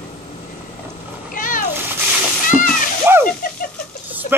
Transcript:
Go! Woo!